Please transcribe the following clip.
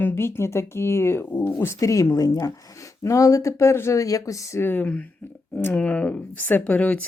Амбітні такі устрімлення. Ну, але тепер вже якось все переоцінили.